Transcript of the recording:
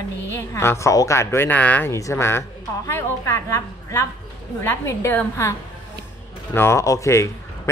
นี้ค่ะ ขอโอกาสด้วยนะอย่างนี้ใช่ไหม ขอให้โอกาสรับหนูรับเหมือนเดิมค่ะ เนาะโอเค